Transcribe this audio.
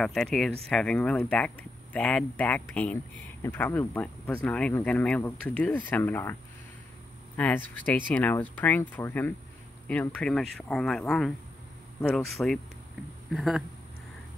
That he was having really bad back pain and probably was not even going to be able to do the seminar. As Stacy and I was praying for him, you know, pretty much all night long, little sleep.